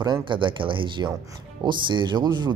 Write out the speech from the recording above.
Franca daquela região. Ou seja, os